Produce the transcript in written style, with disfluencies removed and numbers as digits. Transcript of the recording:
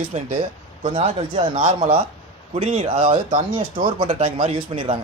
Use பண்ணிட்டு கொஞ்ச நாள் கழிச்சு அது நார்மலாக குடிநீர், அதாவது தண்ணியை ஸ்டோர் பண்ணுற டேங்க் மாதிரி யூஸ் பண்ணிடுறாங்க.